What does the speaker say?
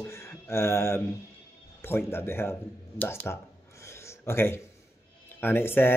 point that they have. That's that. Okay, and it says.